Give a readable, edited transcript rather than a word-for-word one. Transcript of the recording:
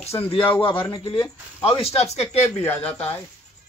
Option दिया हुआ भरने के लिए। और इस टाइप के कैप भी आ जाता है।